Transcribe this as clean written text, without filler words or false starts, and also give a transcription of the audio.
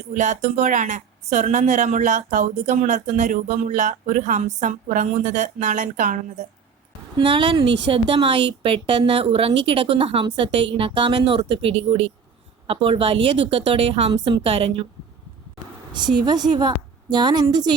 ഉലാത്തുമ്പോഴാണ് സ്വർണ്ണനിറമുള്ള കൗതുകമുണർത്തുന്ന രൂപമുള്ള ഒരു ഹംസം ഉറങ്ങുന്നത് നളൻ കാണുന്നത്. നളൻ നിശബ്ദമായി പെട്ടെന്ന് ഉറങ്ങിക്കിടക്കുന്ന ഹംസത്തെ ഇണക്കാമെന്നോർത്ത് പിടികൂടി. അപ്പോൾ വലിയ ദുഃഖത്തോടെ ഹംസം കരഞ്ഞു. ശിവ ശിവ, ഞാൻ എന്തു ചെയ്യും?